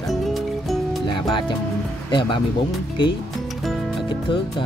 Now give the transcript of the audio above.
Là 334 kg, kích thước.